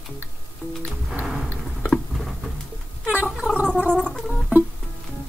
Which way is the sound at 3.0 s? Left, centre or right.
Right.